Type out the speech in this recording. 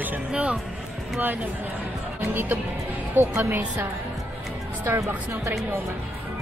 No, liwanag niya. Nandito po kami sa Starbucks ng Trinoma.